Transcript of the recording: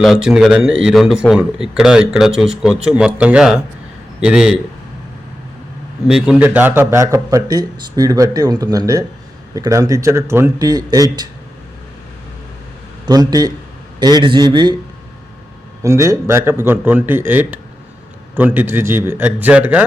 ఇలా వచ్చింది కదండి. ఈ రెండు ఫోన్లు ఇక్కడ ఇక్కడ చూసుకోవచ్చు. మొత్తంగా ఇది మీకుండే డాటా బ్యాకప్ బట్టి, స్పీడ్ బట్టి ఉంటుందండి. ఇక్కడ ఎంత ఇచ్చాడు? 28 GB ఉంది బ్యాకప్. ఇగో 28, 23 GB ఎగ్జాక్ట్గా.